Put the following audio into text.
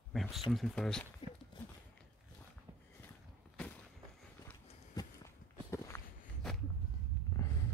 May have something for us.